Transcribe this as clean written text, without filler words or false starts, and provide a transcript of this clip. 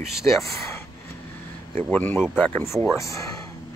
Stiff. It wouldn't move back and forth.